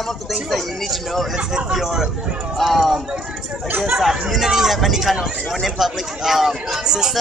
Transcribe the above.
Some of the things that you need to know is if your, I guess, community have any kind of warning public system.